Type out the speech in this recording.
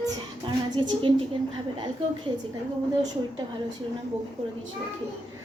কারণ আজকে চিকেন টিকেন খাবে, কালকেও খেয়েছে, কালকে বোধহয় শরীরটা ভালো ছিল না, বমি করে দিয়েছিল খেয়ে।